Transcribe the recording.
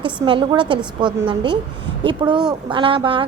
Smell కూడా తెలిసిపోతుందండి. ఇప్పుడు అలా బాగా.